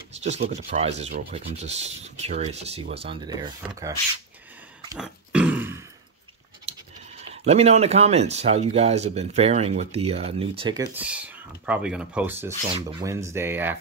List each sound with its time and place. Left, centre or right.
0.2 s speech: right
4.8 s a sound: centre
6.7 s goat: right
7.2 s speech: right